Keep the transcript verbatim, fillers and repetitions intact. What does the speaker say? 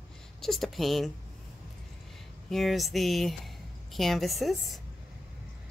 Just a pain. Here's the canvases.